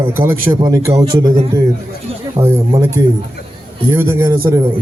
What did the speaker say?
కాలక్షేపానికి కావచ్చు, లేదంటే మనకి ఏ విధంగా అయినా సరే.